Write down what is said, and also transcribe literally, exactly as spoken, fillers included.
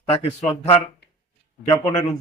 তাকে শ্রদ্ধার জ্ঞাপনের।